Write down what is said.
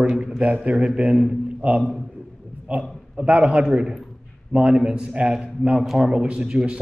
That there had been about 100 monuments at Mount Carmel, which is a Jewish